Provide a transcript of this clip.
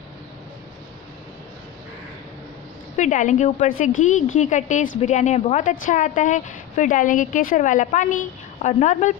फिर डालेंगे ऊपर से घी। घी का टेस्ट बिरयानी में बहुत अच्छा आता है। फिर डालेंगे केसर वाला पानी और नॉर्मल।